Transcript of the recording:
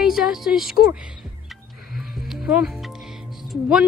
That's the score. Well, 1.